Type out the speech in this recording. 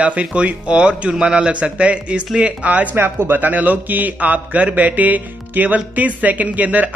या फिर कोई और जुर्माना लग सकता है। इसलिए आज मैं आपको बताने वाला हूँ कि आप घर बैठे केवल 30 सेकंड के अंदर